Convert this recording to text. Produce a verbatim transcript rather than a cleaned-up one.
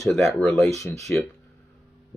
To that relationship.